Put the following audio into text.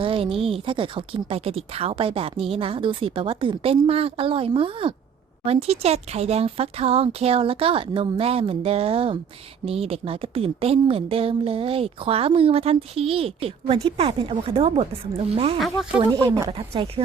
ยนี่ถ้าเกิดเขากินไปกระดิกเท้าไปแบบนี้นะ ดูสิแปลว่าตื่นเต้นมากอร่อยมาก วันที่ 7 ไข่แดงฟักทองเคลแล้วก็นมแม่เหมือนเดิม นี่เด็กน้อยก็ตื่นเต้นเหมือนเดิมเลย คว้ามือมาทันที วันที่ 8 เป็นอะโวคาโดบดผสมนมแม่ อะโวคาโด ตัวนี้เองเนี่ยประทับใจเครื่อง